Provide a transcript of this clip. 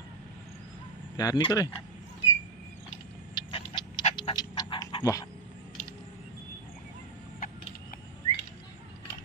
प्यार नहीं करे। वाह।